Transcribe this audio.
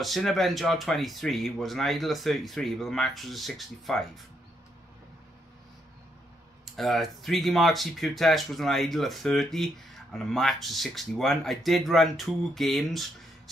Cinebench R23 was an idle of 33, but the max was a 65. 3DMark CPU test was an idle of 30 and a max of 61. I did run two games,